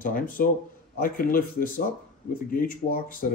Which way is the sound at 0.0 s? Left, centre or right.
Left.